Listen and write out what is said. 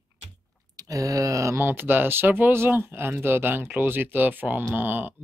Mount the servos and then close it from